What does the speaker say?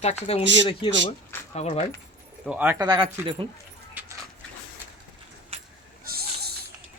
একসাথে উড়িয়ে দেখিয়ে দেবো সাগর ভাই। তো আরেকটা দেখাচ্ছি, দেখুন।